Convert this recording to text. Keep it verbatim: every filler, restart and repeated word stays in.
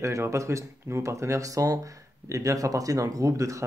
Euh, j'aurais pas trouvé ce nouveau partenaire sans eh bien, faire partie d'un groupe de travail.